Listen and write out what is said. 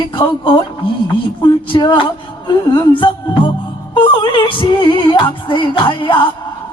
거고 이불처 음성보 불시악세가야.